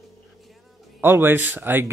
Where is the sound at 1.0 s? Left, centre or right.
Right.